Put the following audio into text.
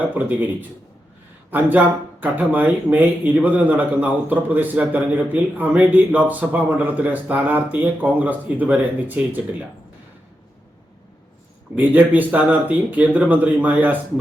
പ്രതികരിച്ചു. അഞ്ചാം ഘട്ടമായി മെയ് 20-ന് നടക്കുന്ന ഉത്തർപ്രദേശിലെ തെരഞ്ഞെടുപ്പിൽ അമേഠി ലോക്സഭാ മണ്ഡലത്തിലെ സ്ഥാനാർത്ഥിയെ കോൺഗ്രസ് ഇതുവരെ നിശ്ചയിച്ചിട്ടില്ല. ബിജെപി സ്ഥാനാർത്ഥിയും കേന്ദ്രമന്ത്രിയുമായ